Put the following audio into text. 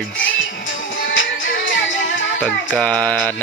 Pagka.